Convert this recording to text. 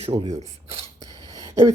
Oluyoruz. Evet.